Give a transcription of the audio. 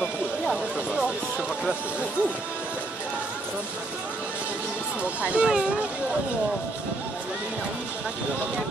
Ja, das ist doch Das ist schon mal klasse, ne? Gut. Sonst keine.